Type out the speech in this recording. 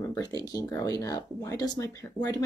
Remember thinking growing up, why do my